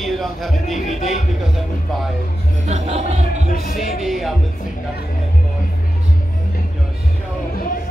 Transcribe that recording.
You don't have a DVD because I would buy it. But the CD, I would think I would get bored with your show.